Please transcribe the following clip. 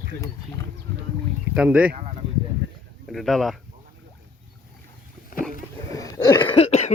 টান দে, এটা ডালা।